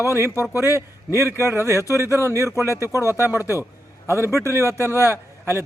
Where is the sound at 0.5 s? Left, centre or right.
Left.